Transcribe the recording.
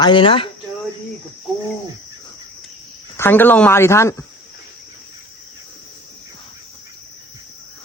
ไปเลยนะ เจอดีกับกู ท่านก็ลองมาดิท่าน